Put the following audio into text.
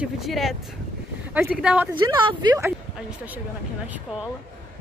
Tipo, direto. A gente tem que dar a volta de novo, viu? A gente tá chegando aqui na escola.